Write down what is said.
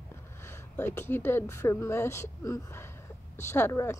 Like he did for Shadrach,